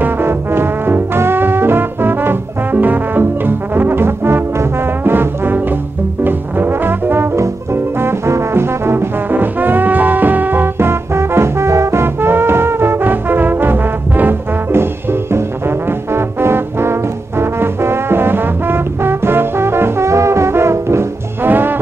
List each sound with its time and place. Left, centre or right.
0.0 s music: right
6.2 s brass instrument: right
7.3 s trombone: right
16.1 s brass instrument: right
21.5 s music: right